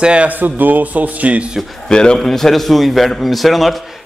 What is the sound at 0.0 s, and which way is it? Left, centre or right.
Speech, right.